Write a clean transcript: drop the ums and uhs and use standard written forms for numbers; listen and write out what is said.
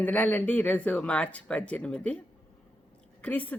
వందనాలండి. ఈరోజు మార్చి 18. క్రీస్తు.